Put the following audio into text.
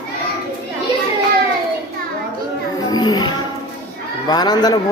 Banan jano.